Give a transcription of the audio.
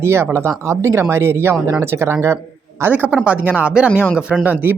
அவ்வளோதான் அப்படிங்கிற மாதிரி ரியா வந்து நினச்சிக்கிறாங்க. அதுக்கப்புறம் பார்த்தீங்கன்னா அபிராமி அவங்க ஃப்ரெண்டும்.